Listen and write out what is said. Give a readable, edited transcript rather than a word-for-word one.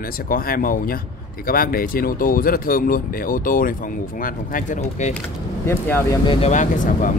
Nó sẽ có hai màu nhá. Thì các bác để trên ô tô rất là thơm luôn, để ô tô này, phòng ngủ, phòng ăn, phòng khách rất ok. Tiếp theo thì em lên cho bác cái sản phẩm.